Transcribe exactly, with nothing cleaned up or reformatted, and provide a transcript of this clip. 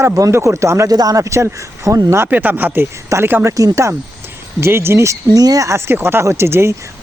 বন্ধ করতো, আমরা যদি আনঅফিসিয়াল ফোন না পেতাম হাতে, তাহলে কি আমরা কিনতাম? যেই জিনিস নিয়ে আজকে কথা হচ্ছে, যেই।